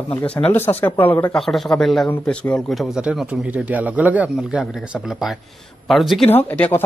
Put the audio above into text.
আপোনালোকে চেনেলটো ছাবস্ক্ৰাইব কৰাৰ লগতে কাষতে থকা বেল আইকনটো প্ৰেছ কৰি অল কৰি থ'ব, যাতে নতুন ভিডিঅ' দিয়াৰ লগে লগে আপোনালোকে আগতীয়াকৈ চাবলৈ পায়। বাৰু, যি কি নহওক, এতিয়া কথা।